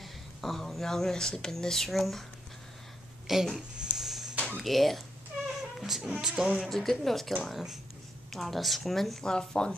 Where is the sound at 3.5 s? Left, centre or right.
Centre.